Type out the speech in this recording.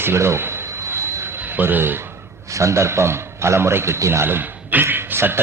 பேசிவிடோ ஒரு சந்தர்ப்பம் பல முறை கிட்டினாலும் சட்ட.